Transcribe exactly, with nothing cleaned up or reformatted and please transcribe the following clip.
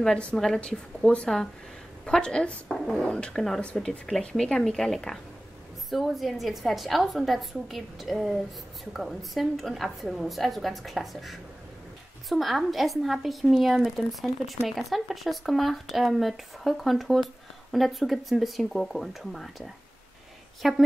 Weil das ein relativ großer Pot ist. Und genau, das wird jetzt gleich mega, mega lecker. So sehen sie jetzt fertig aus und dazu gibt es Zucker und Zimt und Apfelmus, also ganz klassisch. Zum Abendessen habe ich mir mit dem Sandwich Maker Sandwiches gemacht, äh, mit Vollkorntoast und dazu gibt es ein bisschen Gurke und Tomate. Ich habe mir